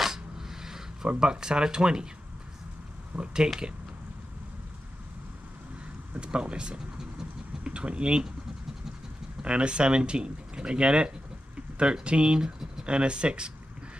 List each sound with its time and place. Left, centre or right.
0.0 s a sound: centre
1.0 s speech: right
3.1 s speech: centre
6.2 s speech: right
9.4 s speech: right